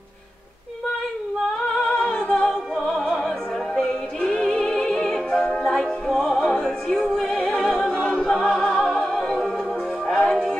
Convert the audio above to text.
My mother was a lady, like yours you will allow. And